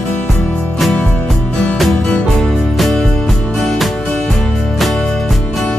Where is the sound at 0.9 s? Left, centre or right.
Left.